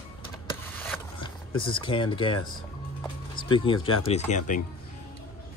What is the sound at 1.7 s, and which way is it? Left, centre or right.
Speech, centre.